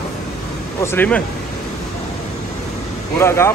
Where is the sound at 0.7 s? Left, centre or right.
Centre.